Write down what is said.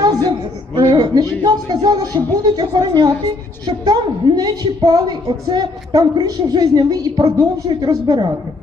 Значить, нам сказали, що будуть охороняти, щоб там не чіпали оце, там кришу вже зняли і продовжують розбирати.